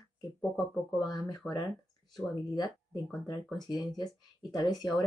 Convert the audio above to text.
Que poco a poco van a mejorar su habilidad de encontrar coincidencias y tal vez si ahora